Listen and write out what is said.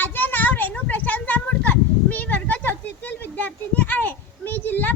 माझे नाव रेणू प्रशांत जांभुडकर. मी वर्ग चौथीतील विद्यार्थिनी आहे. मी जिल्हा.